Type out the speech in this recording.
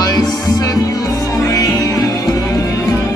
I set you free.